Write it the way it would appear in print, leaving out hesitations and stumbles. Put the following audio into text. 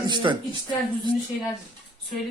İçten. İçten hüzünlü şeyler söyle.